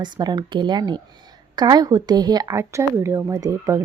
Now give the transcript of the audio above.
स्मरण केल्याने काय होते हे आजच्या व्हिडिओमध्ये.